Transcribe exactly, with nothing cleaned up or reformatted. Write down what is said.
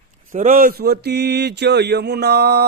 Saraswati च यमुना.